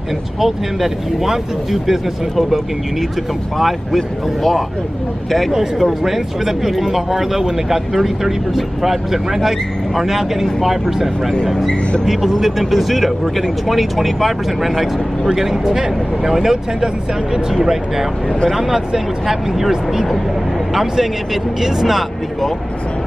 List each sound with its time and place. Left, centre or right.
0.4 s speech: centre
3.5 s speech: centre
5.8 s speech: centre
15.6 s speech: right
20.7 s speech: centre